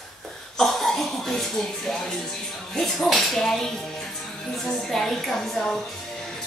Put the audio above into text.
Oh, his whole belly. His whole belly. His whole belly comes out.